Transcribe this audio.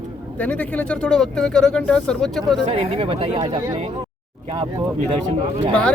त्यांनी देखील याच्यावर थोडं वक्तव्य करावं, कारण त्या सर्वोच्च पद आहे. सर, हिंदी में बताइए, आज आपने क्या आपको निदर्शन? बाहेर.